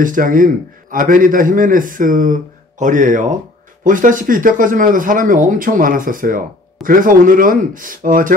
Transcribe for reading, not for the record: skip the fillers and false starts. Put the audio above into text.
시장인 아베니다 히메네스 거리예요. 보시다시피 이때까지만 해도 사람이 엄청 많았었어요. 그래서 오늘은 제가